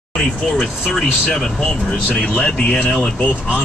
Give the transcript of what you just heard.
24 with 37 homers, and he led the NL in both on.